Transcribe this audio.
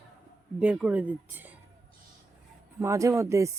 বের করে দিচ্ছে। মাঝে মধ্যে।